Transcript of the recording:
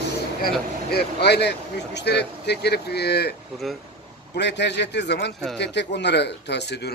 Yani aile müşteri tek gelip burayı tercih ettiği zaman tek onlara tavsiye ediyorum.